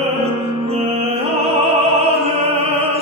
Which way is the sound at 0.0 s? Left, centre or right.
Centre.